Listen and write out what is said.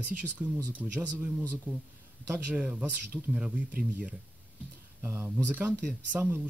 Классическую музыку, и джазовую музыку. Также вас ждут мировые премьеры. Музыканты самые лучшие.